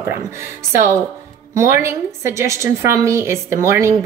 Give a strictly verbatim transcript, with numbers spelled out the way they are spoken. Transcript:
So morning suggestion from me is the morning.